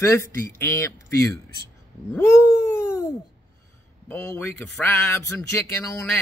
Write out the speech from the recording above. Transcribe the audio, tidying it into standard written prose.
50 amp fuse. Woo! Boy, we could fry up some chicken on that.